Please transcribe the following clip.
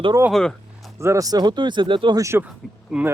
Дорогою. Зараз все готується для того, щоб